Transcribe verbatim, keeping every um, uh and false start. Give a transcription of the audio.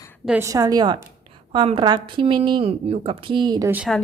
The Chariot ความรักที่ไม่นิ่งอยู่กับที่ The Chariot.